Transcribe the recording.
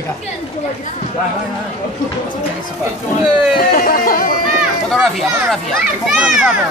Vai, vai, vai. Aspetta che si fa. Fotografia, fotografia. Qualcuno mi fa.